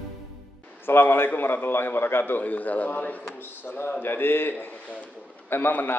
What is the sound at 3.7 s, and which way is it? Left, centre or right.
A man's voice, left.